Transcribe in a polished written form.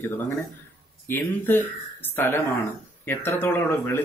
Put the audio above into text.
അങ്ങനെ എന്ത് സ്ഥലമാണ്, എത്രത്തോളം അവിടെ.